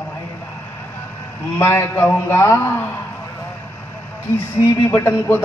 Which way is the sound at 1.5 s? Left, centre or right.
Left.